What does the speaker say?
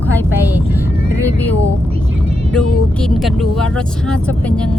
ค่อยไป รีวิว ดูกินกันดูว่ารสชาติจะเป็นยังไง